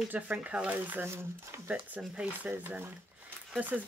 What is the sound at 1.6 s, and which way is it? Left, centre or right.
Speech, right.